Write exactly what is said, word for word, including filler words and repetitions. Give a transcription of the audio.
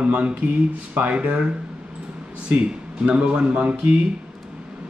Monkey, spider. See, number one monkey.